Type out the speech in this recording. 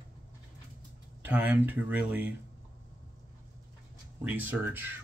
Time to really research